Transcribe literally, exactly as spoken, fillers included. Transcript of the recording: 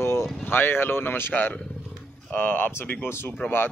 तो hi hello नमस्कार, आप सभी को सुप्रभात।